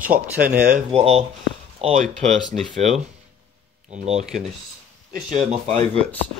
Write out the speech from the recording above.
Top 10 here, what I personally feel I'm liking this year, my favourites.